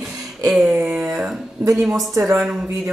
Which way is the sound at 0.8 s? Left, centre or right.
Right.